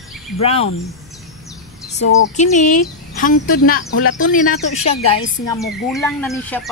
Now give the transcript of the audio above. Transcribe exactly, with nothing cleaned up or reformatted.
Brown. So kini hangtod na hulaton ni nato siya guys nga mugulang na ni siya.